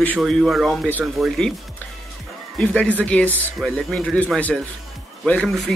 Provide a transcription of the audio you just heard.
To show you a ROM based on VoLTE. If that is the case, well, let me introduce myself. Welcome to Free.